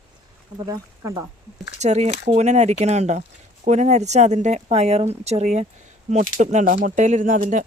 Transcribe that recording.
അപ്പോൾ ഇതാ കണ്ടോ, ചെറിയ കൂനൻ അരിക്കണ കണ്ടോ. കൂനൻ അരിച്ചാൽ അതിന്റെ പയറും ചെറിയ മൊട്ടും കണ്ടോ, മുട്ടയിലിരുന്ന് അതിന്റെ